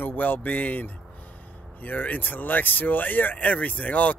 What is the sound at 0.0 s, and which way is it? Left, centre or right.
Speech, left.